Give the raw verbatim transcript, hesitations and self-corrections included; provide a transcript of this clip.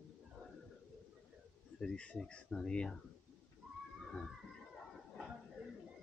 thirty-six, not here.